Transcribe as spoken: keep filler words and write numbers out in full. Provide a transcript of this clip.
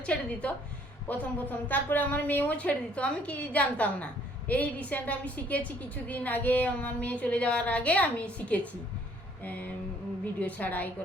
ছেড়ে দিত প্রথম প্রথম, তারপরে আমার মেয়েও ছেড়ে দিত, আমি কি জানতাম না। এই রিসেন্ট আমি শিখেছি কিছুদিন আগে, আমার মেয়ে চলে যাওয়ার আগে আমি শিখেছি ভিডিও ছাড়া এই।